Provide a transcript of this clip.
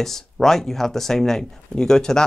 Right, you have the same name. When you go to that